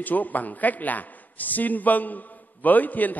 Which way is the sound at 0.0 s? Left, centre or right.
Left.